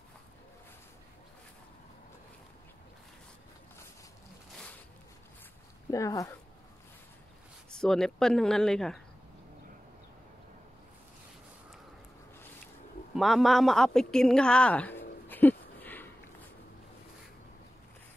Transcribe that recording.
เนี่ยค่ะ สวนแอปเปิลทั้งนั้นเลยค่ะ มาเอาไปกินค่ะ